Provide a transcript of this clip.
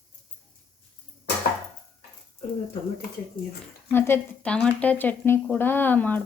Tomato chutney. ಮತ್ತು tomato chutney ಕೂಡ.